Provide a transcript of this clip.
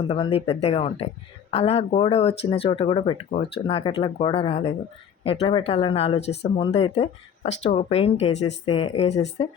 కొంతమంది పెద్దగా ఉంటాయి. అలా గోడ వచ్చిన చోట కూడా పెట్టుకోవచ్చు. నాకు అట్లా గోడ రాలేదు. ఎట్లా పెట్టాలని ఆలోచిస్తే ముందైతే ఫస్ట్ ఒక పెయింట్ వేసేస్తే.